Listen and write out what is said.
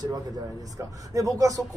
てるわけじゃないですか。で、僕はそこ